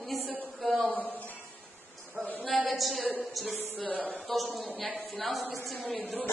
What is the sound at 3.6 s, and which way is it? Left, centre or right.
Speech, left.